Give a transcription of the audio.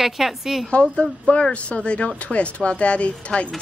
I can't see. Hold the bars so they don't twist while Daddy tightens.